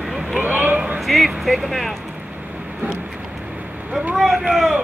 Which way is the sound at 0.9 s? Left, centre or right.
Centre.